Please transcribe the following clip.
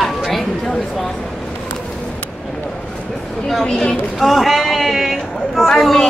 Right? Killing me small. Excuse me. Hey. Pardon me.